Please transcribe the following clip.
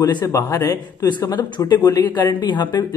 गोले से बाहर है, तो इसका मतलब छोटे गोले के कारण भी यहाँ पे।